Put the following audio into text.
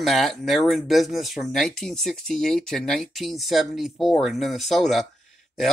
And they were in business from 1968 to 1974 in Minnesota. They